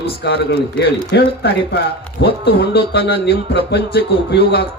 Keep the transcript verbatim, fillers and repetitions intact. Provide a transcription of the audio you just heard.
ನಮಸ್ಕಾರಗಳನ್ನ ಹೇಳಿ ಹೇಳುತ್ತಾರಿಪ್ಪ. ಹೊತ್ತು ಹೊಂಡೋತನ ನಿಮ್ ಪ್ರಪಂಚಕ್ಕೆ ಉಪಯೋಗ.